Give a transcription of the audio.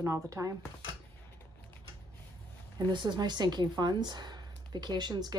All the time. And this is my sinking funds. Vacations.